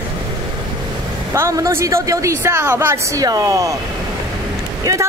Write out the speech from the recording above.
把我们东西都丢地上，好霸气哦！因为他。